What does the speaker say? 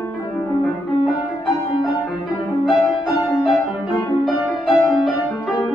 (no speech)